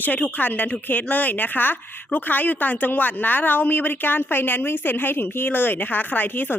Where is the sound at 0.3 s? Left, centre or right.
Left.